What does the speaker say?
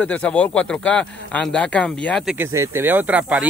De Salvador 4K, anda, cambiate, que se te vea otra apariencia.